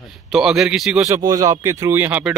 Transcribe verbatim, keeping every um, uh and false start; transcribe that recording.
तो अगर किसी को सपोज आपके थ्रू यहाँ पे।